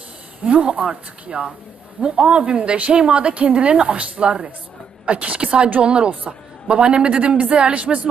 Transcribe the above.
Yuh artık ya. Bu abim de Şeyma da kendilerini aştılar resmen. Ay keşke sadece onlar olsa. Babaannemle dedem bize yerleşmesin.